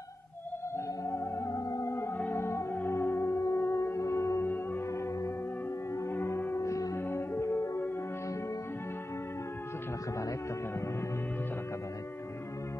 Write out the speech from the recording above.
C'è la cabaletta però, c'è la cabaletta.